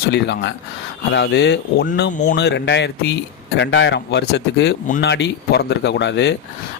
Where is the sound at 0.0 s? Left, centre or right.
Left.